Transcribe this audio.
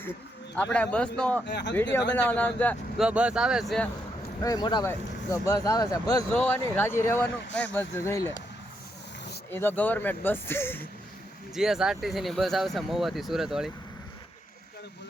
આપણે બસનો વિડીયો બનાવવાનો છે. તો બસ આવે છે. એ મોટા ભાઈ, તો બસ આવે છે, બસ જોવાની, રાજી રહેવાનું. કઈ બસ છે જોઈ લે. એ તો ગવર્મેન્ટ બસ, GSRTC ની બસ આવશે મહુવાથી સુરત વાળી.